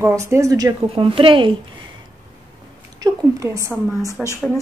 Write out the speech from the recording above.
Gosto desde o dia que eu comprei. Onde eu comprei essa máscara? Acho que foi na